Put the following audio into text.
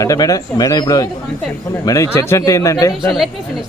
అంటే మేడం ఇప్పుడు మేడం, ఈ చర్చ అంటే ఏంటంటే Let me finish.